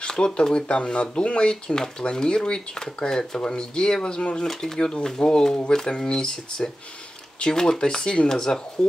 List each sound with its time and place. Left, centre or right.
0.0 s speech: centre
4.5 s speech: centre